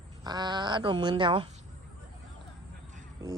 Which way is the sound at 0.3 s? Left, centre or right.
Centre.